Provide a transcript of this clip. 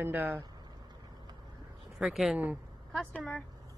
And, freaking customer.